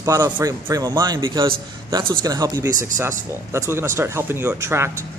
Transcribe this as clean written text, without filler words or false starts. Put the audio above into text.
Positive frame of mind, because that's what's going to help you be successful. That's what's going to start helping you attract